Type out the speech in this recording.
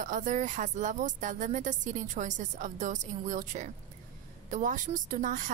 The other has levels that limit the seating choices of those in wheelchair. The washrooms do not